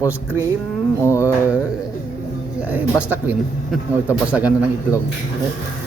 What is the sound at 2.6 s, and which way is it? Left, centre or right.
A man's voice, centre.